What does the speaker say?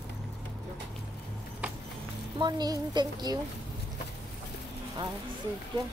Morning, thank you. Así que.